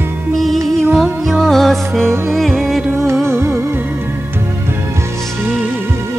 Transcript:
身を寄せる。